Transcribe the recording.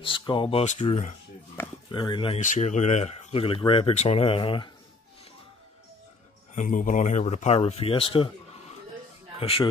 Skullbuster. Very nice here. Look at that. Look at the graphics on that, huh? And moving on here with the Pirate Fiesta. I'll show